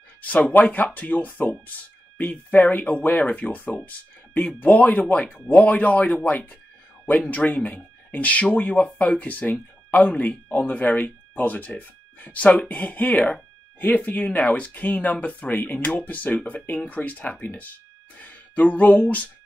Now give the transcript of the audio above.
So wake up to your thoughts. Be very aware of your thoughts. Be wide awake, wide-eyed awake when dreaming. Ensure you are focusing only on the very positive. So here for you now is key number 3 in your pursuit of increased happiness. The rules